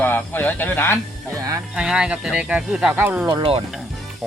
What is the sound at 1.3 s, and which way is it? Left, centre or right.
Speech, right.